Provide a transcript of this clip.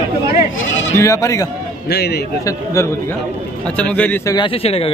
तुम्ही व्यापारी का? नाही. घरगुती का? अच्छा, मग घरी सगळे असे शेळ्या का?